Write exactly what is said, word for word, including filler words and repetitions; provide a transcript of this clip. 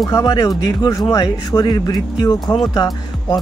খাবারেও দীর্ঘ সময় শরীর বৃত্তীয় ক্ষমতা।